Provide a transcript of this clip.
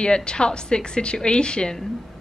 A chopstick situation.